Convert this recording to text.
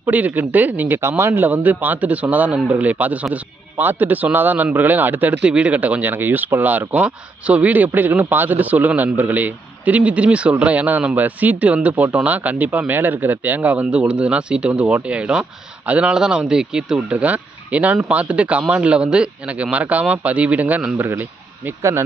எப்படி இருக்குன்ட்டு நீங்கள் கமாண்டில் வந்து பார்த்துட்டு சொன்னால் தான் நண்பர்களே, பார்த்துட்டு சொன்னால் தான் நண்பர்களே நான் அடுத்தடுத்து வீடு கட்ட கொஞ்சம் எனக்கு யூஸ்ஃபுல்லாக இருக்கும். ஸோ வீடு எப்படி இருக்குன்னு பார்த்துட்டு சொல்லுங்கள் நண்பர்களே. திரும்பி திரும்பி சொல்கிறேன், ஏன்னா நம்ம சீட்டு வந்து போட்டோன்னா கண்டிப்பாக மேலே இருக்கிற தேங்காய் வந்து விழுந்ததுன்னா சீட்டு வந்து ஓட்டையாயிடும். அதனால தான் நான் வந்து கீற்று விட்ருக்கேன். என்னன்னு பார்த்துட்டு கமாண்டில் வந்து எனக்கு மறக்காமல் பதிவிடுங்க நண்பர்களே. மிக்க நன்றி.